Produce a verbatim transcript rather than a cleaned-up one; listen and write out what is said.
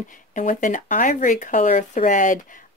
And with an ivory color thread,